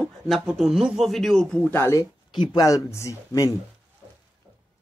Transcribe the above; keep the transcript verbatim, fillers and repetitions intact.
N ap pote yon nouvo videyo pou ou talè ki pral di men ni.